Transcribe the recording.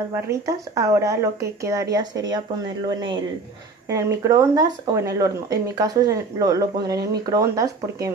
Barritas. Ahora lo que quedaría sería ponerlo en el microondas o en el horno. En mi caso lo pondré en el microondas porque